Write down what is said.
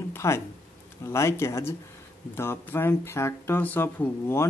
5. Like as the prime factors of 1.